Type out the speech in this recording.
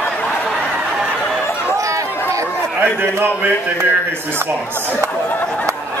I did not wait to hear his response.